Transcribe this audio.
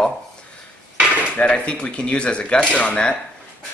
That I think we can use as a gusset on that.